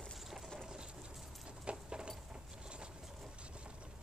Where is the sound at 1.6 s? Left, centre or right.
Right.